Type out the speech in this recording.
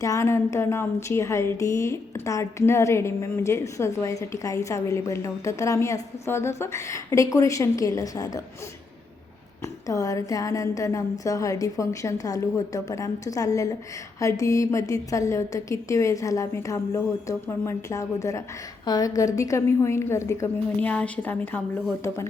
त्यानंतर ना आमची हळदी ताटणं रेडीमेड म्हणजे सजवायसाठी काहीच अवेलेबल नव्हतं, तर आम्ही असं साधंसं डेकोरेशन केलं साधं. तर त्यानंतर आमचं हळदी फंक्शन चालू होतं, पण आमचं चाललेलं हळदीमध्येच चाललं होतं. किती वेळ झाला आम्ही थांबलो होतो, पण म्हटलं अगोदर गर्दी कमी होईन, गर्दी कमी होईन या आशेत आम्ही थांबलो होतो, पण.